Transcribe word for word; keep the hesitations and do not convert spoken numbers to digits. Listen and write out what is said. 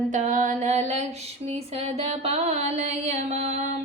సంతానలక్ష్మి సదా పాలయ మాం.